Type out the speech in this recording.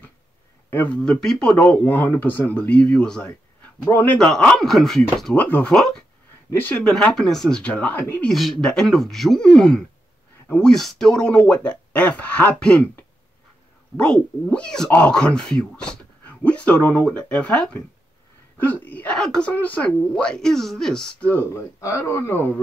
If the people don't 100% believe you, it's like, bro, nigga, I'm confused. What the fuck? This shit been happening since July, maybe it's the end of June. And we still don't know what the F happened. Bro, we's all confused. We still don't know what the F happened. Cause I'm just like, what is this still? Like, I don't know, bro.